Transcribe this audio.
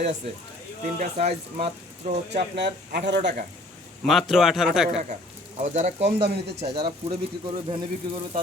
আছে তিনটা সাইজ, মাত্র হচ্ছে আপনার 18 টাকা। মাত্র 18 টাকা। আবার যারা কম দামে নিতে চায়, যারা পুরো বিক্রি করবে, ভ্যানে বিক্রি করবে।